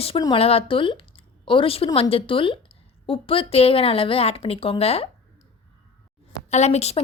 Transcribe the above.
Spoon மிளகாத்தூள், 1 spoon மஞ்சத்தூள், உப்பு தேவையான அளவு ஆட் பண்ணிக்கோங்க. நல்லா மிக்ஸ்.